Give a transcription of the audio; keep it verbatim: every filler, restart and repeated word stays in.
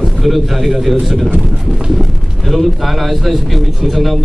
그런 자리가 되었으면 합니다. 여러분 잘 아시다시피 우리 충청남도.